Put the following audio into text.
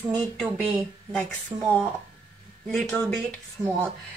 Need to be like small, little bit small.